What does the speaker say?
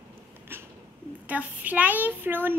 The fly flew.